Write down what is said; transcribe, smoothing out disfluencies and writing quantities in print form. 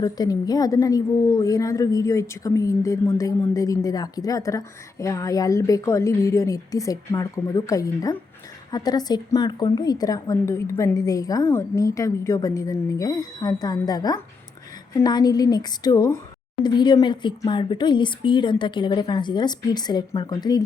ಬರುತ್ತೆ ನಿಮಗೆ. ಅದನ್ನು ನೀವು ಏನಾದರೂ ವೀಡಿಯೋ ಹೆಚ್ಚು ಕಮ್ಮಿ ಹಿಂದೆ ಮುಂದೆ ಮುಂದೆ ಹಿಂದೆ ಹಾಕಿದರೆ ಆ ಥರ ಎಲ್ಲಿ ಬೇಕೋ ಅಲ್ಲಿ ವೀಡಿಯೋನ ಎತ್ತಿ ಸೆಟ್ ಮಾಡ್ಕೊಬೋದು ಕೈಯಿಂದ. ಆ ಥರ ಸೆಟ್ ಮಾಡಿಕೊಂಡು ಈ ಥರ ಒಂದು ಇದು ಬಂದಿದೆ. ಈಗ ನೀಟಾಗಿ ವೀಡಿಯೋ ಬಂದಿದೆ ನನಗೆ ಅಂತ ಅಂದಾಗ ನಾನಿಲ್ಲಿ ನೆಕ್ಸ್ಟು ಒಂದು ವೀಡಿಯೋ ಮೇಲೆ ಕ್ಲಿಕ್ ಮಾಡಿಬಿಟ್ಟು ಇಲ್ಲಿ ಸ್ಪೀಡ್ ಅಂತ ಕೆಳಗಡೆ ಕಾಣಿಸ್ತಿದೆಯಲ್ಲ, ಸ್ಪೀಡ್ ಸೆಲೆಕ್ಟ್ ಮಾಡ್ಕೊತೀನಿ.